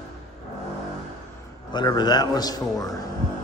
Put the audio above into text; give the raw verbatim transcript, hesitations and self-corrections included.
Whatever that was for.